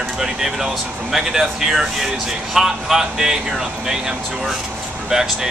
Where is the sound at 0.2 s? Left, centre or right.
Centre.